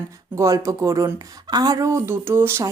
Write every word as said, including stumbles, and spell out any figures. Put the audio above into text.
গল্প করুন। আরও দুটো।